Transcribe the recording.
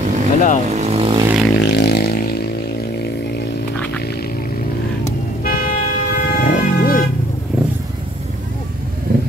Hello. Uy.